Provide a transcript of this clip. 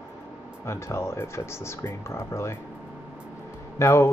until it fits the screen properly. Now what